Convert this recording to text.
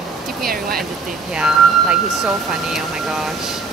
Keeping everyone entertained. Yeah, like he's so funny, oh my gosh.